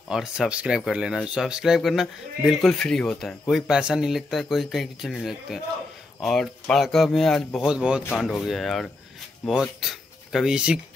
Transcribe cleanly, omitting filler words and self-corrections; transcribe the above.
और सब्सक्राइब कर लेना। सब्सक्राइब करना बिल्कुल फ्री होता है, कोई पैसा नहीं लगता है, कोई कहीं कुछ नहीं लगता है। और पड़ाका में आज बहुत बहुत कांड हो गया है यार, बहुत। कभी इसी।